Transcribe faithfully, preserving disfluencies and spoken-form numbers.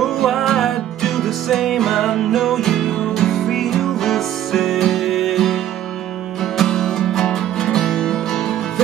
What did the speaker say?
I do the same, I know you feel the same.